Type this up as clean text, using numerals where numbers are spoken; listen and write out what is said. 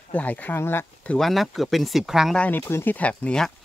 หลายครั้งละ ถือว่านับเกือบเป็น10ครั้งได้ในพื้นที่แถบนี้